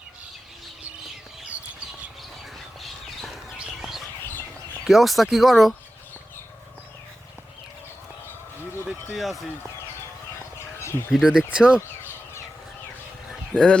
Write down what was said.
কি অবস্থা, কি করো? ভিডিও দেখতেই আছি। ভিডিও দেখছো?